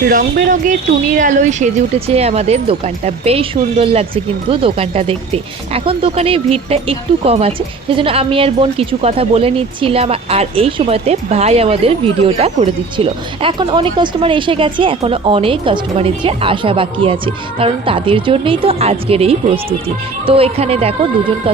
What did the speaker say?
রং বেরঙের টুনির আলোয় সেজে উঠেছে আমাদের দোকানটা। বেশ সুন্দর লাগছে কিন্তু দোকানটা দেখতে। এখন দোকানের ভিড়টা একটু কম আছে, সেজন্য আমি আর বোন কিছু কথা বলে নিচ্ছিলাম, আর এই সময়তে ভাই আমাদের ভিডিওটা করে দিচ্ছিল। এখন অনেক কাস্টমার এসে গেছে, এখনও অনেক কাস্টমারের যে আসা বাকি আছে, কারণ তাদের জন্যই তো আজকের এই প্রস্তুতি। তো এখানে দেখো দুজন।